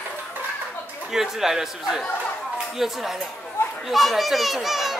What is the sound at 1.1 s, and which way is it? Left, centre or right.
A child's voice, centre.